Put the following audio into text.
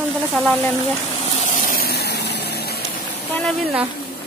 ᱫᱚᱞᱮ ᱪᱟᱞᱟᱣ ᱞᱮᱱ ᱜᱮ᱾ ᱚᱠᱟᱭᱱᱟ ᱵᱤᱱ ᱱᱟ?